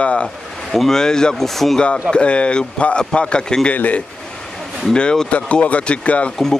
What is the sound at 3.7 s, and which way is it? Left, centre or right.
Speech, left.